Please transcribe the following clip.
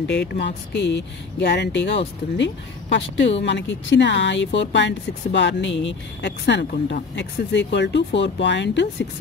8 మార్క్స్కి గ్యారంటీగా వస్తుంది. ఫస్ట్ మనకి ఇచ్చిన ఈ 4.6 బార్ని ఎక్స్ అనుకుంటాం. X is equal to 4.6.